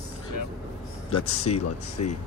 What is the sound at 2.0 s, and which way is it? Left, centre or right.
Speech, left.